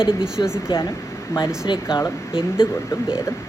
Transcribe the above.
വിശ്വസിക്കാനും മനുഷ്യരെക്കാളും എന്തുകൊണ്ടും ഭേദം.